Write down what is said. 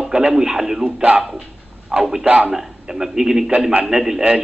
كلامه يحللوه بتاعكم أو بتاعنا. لما بنيجي نتكلم عن النادي الأهلي.